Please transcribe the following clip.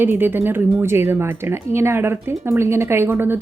രീതിയിൽ തന്നെ റിമൂവ് ചെയ്ത് മാറ്റണം. ഇങ്ങനെ അടർത്തി നമ്മളിങ്ങനെ കൈകൊണ്ടൊന്ന്